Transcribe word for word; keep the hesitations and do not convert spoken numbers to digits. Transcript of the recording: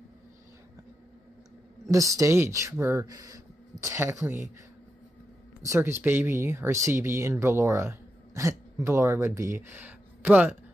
The stage where technically Circus Baby or C B and Ballora, Ballora would be, but.